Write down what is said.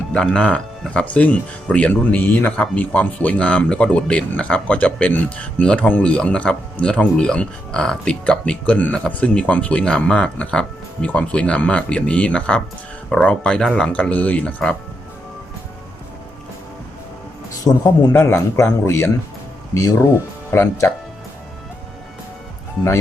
ด้านหน้านะครับ ซึ่งเหรียญรุ่นนี้นะครับมีความสวยงามและก็โดดเด่นนะครับ ก็จะเป็นเนื้อทองเหลืองนะครับ เนื้อทองเหลือง ติดกับนิกเกิลนะครับ ซึ่งมีความสวยงามมากนะครับ มีความสวยงามมากเหรียญนี้นะครับ เราไปด้านหลังกันเลยนะครับ ส่วนข้อมูลด้านหลังกลางเหรียญมีรูปพลันจักร ใน